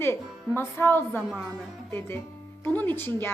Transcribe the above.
Masal zamanı dedi. Bunun için